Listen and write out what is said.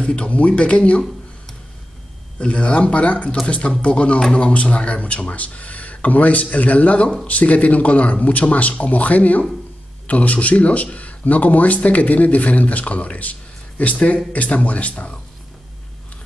Muy pequeño, el de la lámpara, entonces tampoco no vamos a alargar mucho más. Como veis, el de al lado sí que tiene un color mucho más homogéneo, todos sus hilos, no como este que tiene diferentes colores. Este está en buen estado.